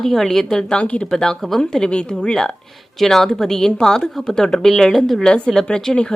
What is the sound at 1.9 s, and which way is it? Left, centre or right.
Speech, left.